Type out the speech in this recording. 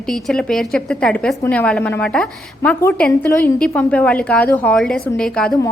టీచర్ల పేరు చెప్తే తడిపేసుకునే వాళ్ళం అనమాట. మాకు 10thలో ఇంటికి పంపేవాళ్ళు కాదు, హాలిడేస్ ఉండేవి కాదు.